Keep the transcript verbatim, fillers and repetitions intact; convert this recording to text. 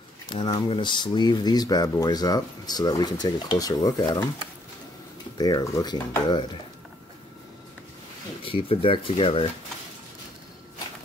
And I'm gonna sleeve these bad boys up so that we can take a closer look at them. They are looking good. Keep the deck together.